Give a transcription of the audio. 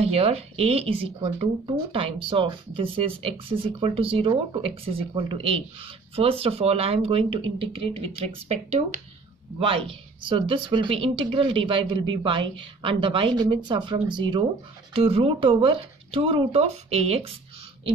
Here a is equal to 2 times of, this is x is equal to 0 to x is equal to a. First of all, I am going to integrate with respect to y. So this will be integral dy will be y, and the y limits are from 0 to root over 2 root of ax.